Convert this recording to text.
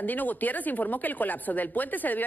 Andino Gutiérrez informó que el colapso del puente se debió